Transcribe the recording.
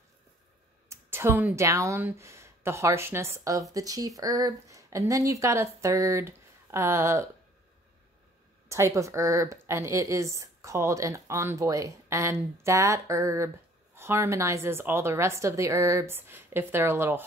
tone down the harshness of the chief herb. And then you've got a third type of herb, and it is called an envoy. And that herb harmonizes all the rest of the herbs. If they're a little